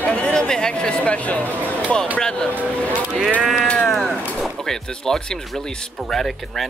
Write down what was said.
A little bit extra special for brother. Yeah. Okay, this vlog seems really sporadic and random.